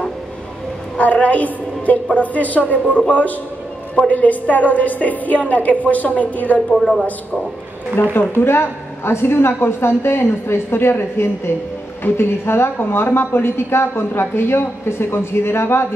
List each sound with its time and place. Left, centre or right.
0.9 s a woman's voice: left
8.0 s a woman's voice: left